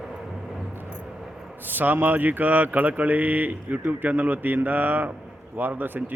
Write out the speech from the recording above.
ಸಾಮಾಜಿಕ ಕಳಕಳಿ YouTube channel ವತಿಯಿಂದ ವಾರದ ಸಂಚಿಕೆ.